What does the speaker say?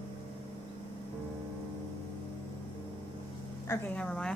Okay, never mind.